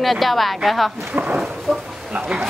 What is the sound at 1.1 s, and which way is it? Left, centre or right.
Chicken, right.